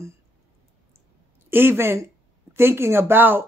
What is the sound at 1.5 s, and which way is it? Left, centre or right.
Speech, right.